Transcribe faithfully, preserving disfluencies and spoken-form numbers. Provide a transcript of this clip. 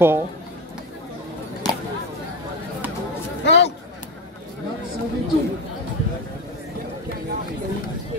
Four. Out. Love serving two.